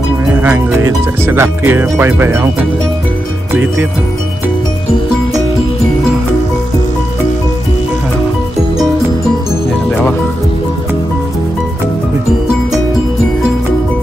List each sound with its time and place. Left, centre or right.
0.3 s speech: centre